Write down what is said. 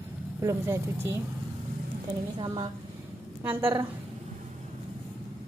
Belum saya cuci. Dan ini sama nganter.